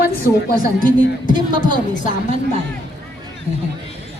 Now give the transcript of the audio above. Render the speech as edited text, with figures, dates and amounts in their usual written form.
วันศุกร์ว่าสันพินิจพิมพ์มาเพิ่มอีก3,000ใบ